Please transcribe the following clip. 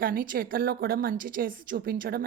కానీ చేతల్లో కూడా మంచి చేసి చూపించడం.